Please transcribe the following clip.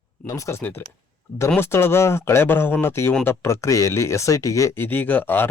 ನಮಸ್ಕಾರ ಸ್ನೇಹಿತರೆ, ಧರ್ಮಸ್ಥಳದ ಕಳೆಬರಹವನ್ನು ತೆಗೆಯುವಂಥ ಪ್ರಕ್ರಿಯೆಯಲ್ಲಿ SITಗೆ ಇದೀಗ 6.